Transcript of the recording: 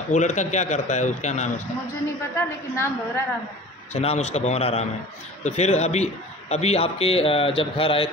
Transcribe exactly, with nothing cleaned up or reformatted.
वो लड़का क्या करता है, उसका नाम है उसका? मुझे नहीं पता, लेकिन नाम भंवरा राम है। अच्छा, नाम उसका भंवरा राम है। तो फिर अभी अभी आपके जब घर आए।